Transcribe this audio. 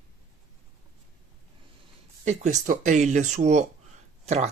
E questo è il suo tratto.